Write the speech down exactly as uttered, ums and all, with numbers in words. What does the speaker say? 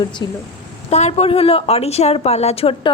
ছিল। তারপর হলো অরিশার পালা। ছোট্ট।